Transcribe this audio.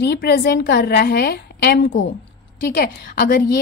Represent कर रहा है m को, ठीक है। अगर ये